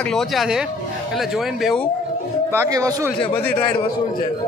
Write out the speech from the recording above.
લોચા છે એટલે જોઈને બેવું, બાકી વસૂલ છે, બધી રાઈડ વસૂલ છે.